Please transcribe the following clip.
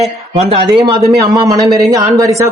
வந்த அதே மாதமே அம்மா மனமிறங்கி ஆண் வாரிசா.